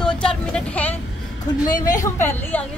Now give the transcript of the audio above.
2-4 minute है खुलने में, हम पहले ही आ गए।